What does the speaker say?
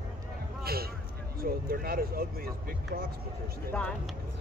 So they're not as ugly as big Crocs, but they're still ugly.